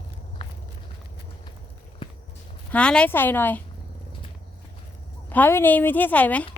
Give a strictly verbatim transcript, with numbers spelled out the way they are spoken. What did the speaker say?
หาอะไรใส่หน่อย ภาวินีมีที่ใส่ไหม?